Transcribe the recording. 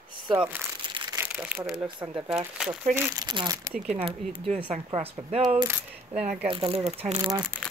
So that's what it looks on the back. So pretty. And I'm thinking of doing some crafts with those. And then I got the little tiny ones.